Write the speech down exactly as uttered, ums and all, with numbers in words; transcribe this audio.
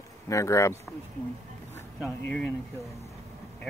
Now grab. Which one? No, you're gonna kill him.